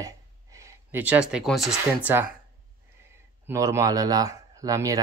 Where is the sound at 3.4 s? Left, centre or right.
Centre.